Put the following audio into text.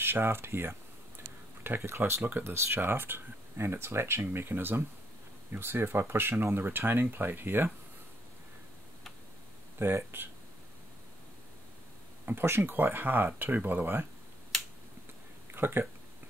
Shaft here. If we take a close look at this shaft and its latching mechanism, you'll see if I push in on the retaining plate here that I'm pushing quite hard too, by the way. Click it.